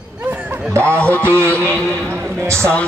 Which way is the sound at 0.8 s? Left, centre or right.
Centre.